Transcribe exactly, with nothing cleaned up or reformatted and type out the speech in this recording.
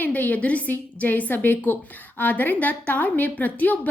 ಎದುರಿಸಿ ಜಯಿಸಬೇಕು. ಆದ್ದರಿಂದ ತಾಳ್ಮೆ ಪ್ರತಿಯೊಬ್ಬ.